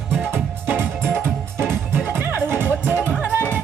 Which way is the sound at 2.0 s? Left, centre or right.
Right.